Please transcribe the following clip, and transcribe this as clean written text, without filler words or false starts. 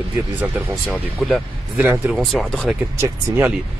دير les interventions هذه كلها، زيد لها intervention واحدة أخرى كانت تشيك تسينيالي.